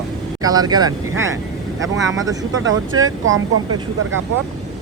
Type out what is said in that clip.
Colour guarantee, হ্যাঁ। এবং আমাদের সুতাটা হচ্ছে কম কমপ্লেক্স সুতার কাপড়।